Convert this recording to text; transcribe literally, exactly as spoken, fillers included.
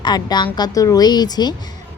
আর ডাঙ্কা তো রয়েইছে।